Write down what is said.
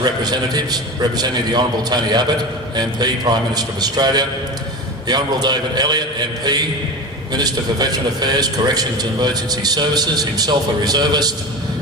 Representatives, representing the Honourable Tony Abbott, MP, Prime Minister of Australia, the Honourable David Elliott, MP, Minister for Veteran Affairs, Corrections and Emergency Services, himself a reservist,